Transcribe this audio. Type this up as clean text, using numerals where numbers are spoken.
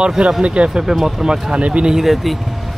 और फिर अपने कैफ़े पे मोहतरमा खाने भी नहीं देती।